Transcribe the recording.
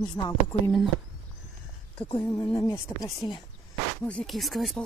Не знаю, какое именно место просили возле Киевского исполкома.